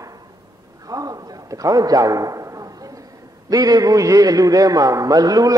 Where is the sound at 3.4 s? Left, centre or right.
Right.